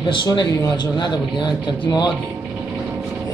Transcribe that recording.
Persone che vivono la giornata quotidiana in tanti modi.